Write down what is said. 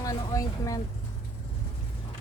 Ano, ointment.